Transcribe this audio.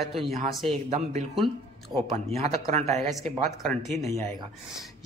तो यहाँ से एकदम बिल्कुल ओपन, यहाँ तक करंट आएगा, इसके बाद करंट ही नहीं आएगा।